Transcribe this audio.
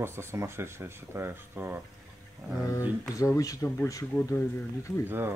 Просто сумасшедший, я считаю, что За вычетом больше года Литвы. Да.